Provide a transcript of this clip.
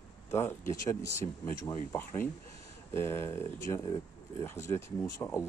Da geçen isim Mecmuaül Bahreyn. Hazreti Musa.